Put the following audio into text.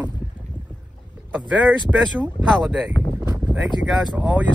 A very special holiday. Thank you guys for all your